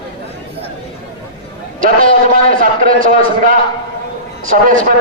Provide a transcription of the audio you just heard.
జత యజమానిని సత్కరించవలసిందిగా sub inspector.